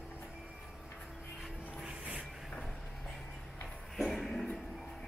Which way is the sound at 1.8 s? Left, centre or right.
Right.